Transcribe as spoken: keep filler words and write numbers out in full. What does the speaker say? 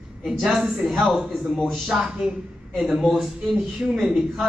Injustice in health is the most shocking and the most inhuman because.